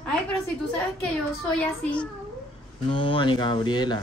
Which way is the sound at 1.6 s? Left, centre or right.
Centre.